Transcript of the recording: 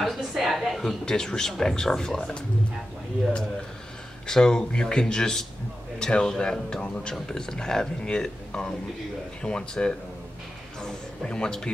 Who disrespects our flag. So you can just tell that Donald Trump isn't having it. He wants it. He wants